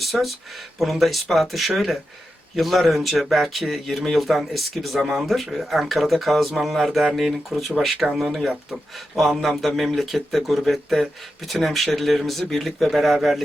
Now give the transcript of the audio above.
Söz. Bunun da ispatı şöyle. Yıllar önce, belki 20 yıldan eski bir zamandır, Ankara'da Kağızmanlar Derneği'nin kurucu başkanlığını yaptım. O anlamda memlekette, gurbette bütün hemşerilerimizi birlik ve beraberlik